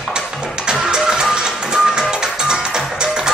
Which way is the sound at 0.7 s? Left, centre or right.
Centre.